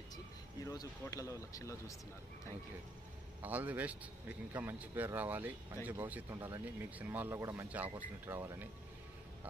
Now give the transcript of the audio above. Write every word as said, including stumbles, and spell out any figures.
ఈరోజు కోట్లలో లక్షల్లో చూస్తున్నారు. Thank you. All the best. మీకు ఇంకా మంచి పేరు రావాలి, మంచి భవిష్యత్తు ఉండాలని, మీకు సినిమాల్లో కూడా మంచి ఆపర్చునిటీ రావాలని.